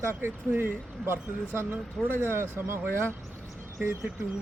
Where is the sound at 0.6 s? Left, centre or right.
Right.